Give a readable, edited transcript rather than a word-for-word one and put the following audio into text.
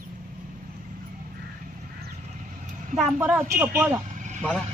இந்த 50 ரூபா வச்சுக்க போதும்.